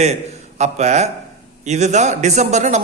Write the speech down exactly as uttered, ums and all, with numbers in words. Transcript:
அப்ப இதுதான் டிசம்பர்னு நம்ம.